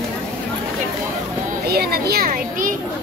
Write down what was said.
అయ్యో నదియా ఎట్టి.